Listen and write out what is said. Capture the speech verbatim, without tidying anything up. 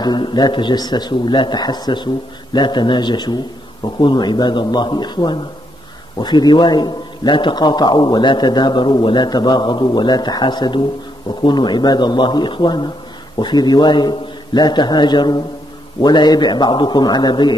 لا تجسسوا، لا تحسسوا، لا تناجشوا، وكونوا عباد الله إخوانا. وفي رواية: لا تقاطعوا ولا تدابروا ولا تباغضوا ولا تحاسدوا وكونوا عباد الله إخوانا. وفي رواية: لا تهاجروا ولا يبع بعضكم على بيع.